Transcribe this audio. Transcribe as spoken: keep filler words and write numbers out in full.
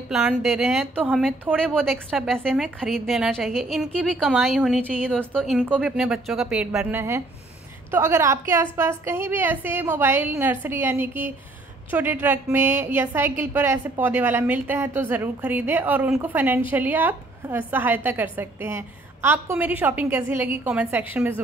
Plant दे रहे हैं तो हमें थोड़े बहुत एक्स्ट्रा पैसे हमें ख़रीद लेना चाहिए। इनकी भी कमाई होनी चाहिए दोस्तों, इनको भी अपने बच्चों का पेट भरना है। तो अगर आपके आसपास कहीं भी ऐसे मोबाइल नर्सरी यानी कि छोटे ट्रक में या साइकिल पर ऐसे पौधे वाला मिलता है तो ज़रूर ख़रीदें और उनको फाइनेंशियली आप सहायता कर सकते हैं। आपको मेरी शॉपिंग कैसी लगी कमेंट सेक्शन में।